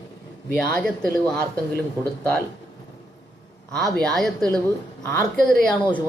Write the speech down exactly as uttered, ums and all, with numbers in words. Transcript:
വ്യാജ തെളിവ് ആർക്കെങ്കിലും കൊടുത്താൽ ആ വ്യാജ തെളിവ് ആർക്കെതിരെയാണോ ചുമ